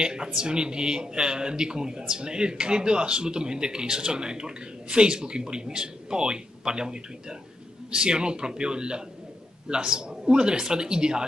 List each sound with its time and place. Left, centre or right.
0.0 s speech: centre